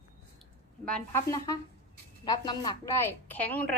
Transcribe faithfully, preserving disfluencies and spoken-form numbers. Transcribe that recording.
บานพับนะคะ รับน้ำหนักได้แข็งแรง